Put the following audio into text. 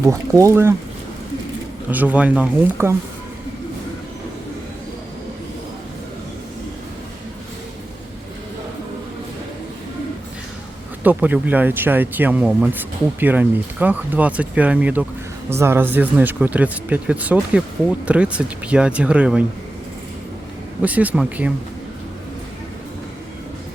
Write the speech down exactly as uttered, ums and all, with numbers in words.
Бухколи, жувальна гумка. Хто полюбляє чай Tea Moments у пірамідках, двадцять пірамідок, зараз зі знижкою тридцять п'ять відсотків по тридцять п'ять гривень. Усі смаки.